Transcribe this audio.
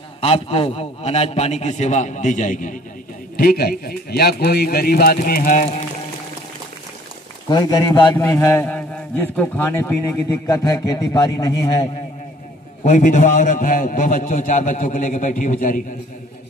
आपको अनाज पानी की सेवा दी जाएगी, ठीक है। या कोई गरीब आदमी है, कोई गरीब आदमी है जिसको खाने पीने की दिक्कत है, खेती बाड़ी नहीं है, कोई विधवा औरत है, 2 बच्चों 4 बच्चों को लेकर बैठी है बेचारी।